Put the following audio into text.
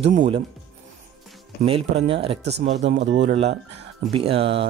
ഇതുമൂലം മേൽപ്പറഞ്ഞ രക്തസമ്മർദ്ദം അതുപോലുള്ള